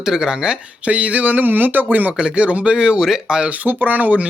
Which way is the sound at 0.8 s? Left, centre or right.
Right.